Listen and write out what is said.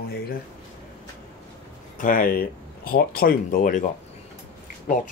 氣咧，佢係開推唔到嘅呢個，落。